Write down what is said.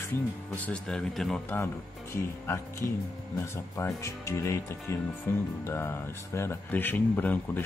Fim, vocês devem ter notado que aqui nessa parte direita, aqui no fundo da esfera, deixei em branco,